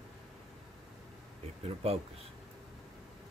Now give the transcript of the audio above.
If it'll focus.